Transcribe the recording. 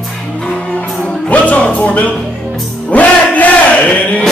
What's R for, Bill? Redneck!